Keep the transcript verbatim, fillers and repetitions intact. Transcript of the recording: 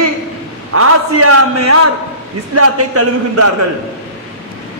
Asia அம்மையார் இஸ்லாத்தை தழுவுகின்றார்கள்.